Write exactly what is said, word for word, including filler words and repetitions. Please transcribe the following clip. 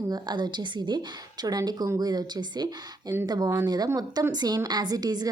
అది వచ్చేసి ఇది చూడండి కొంగు. ఇది వచ్చేసి ఎంత బాగుంది కదా, మొత్తం same as it ఈజ్గా.